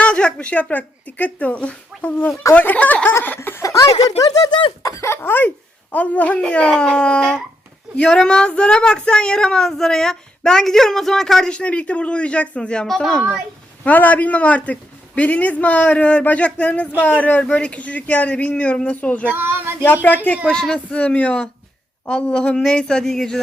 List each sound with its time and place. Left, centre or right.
0.0 s a woman's voice: centre
3.2 s laughter: left
3.6 s speech: left
4.8 s speech: left
5.0 s speech: left
5.9 s a woman's voice: left; by 11.5 s centre
11.5 s a woman's voice: left
13.8 s a woman's voice: left
19.3 s speech: right
19.8 s speech: left
20.5 s a woman's voice: centre